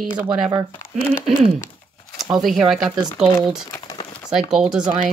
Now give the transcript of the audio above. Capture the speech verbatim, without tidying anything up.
Or whatever. Over here, I got this gold. It's like gold design.